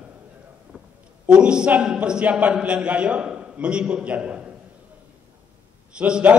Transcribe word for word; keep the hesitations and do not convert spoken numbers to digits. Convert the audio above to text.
Urusan persiapan pilihan raya mengikut jadual. Saudara.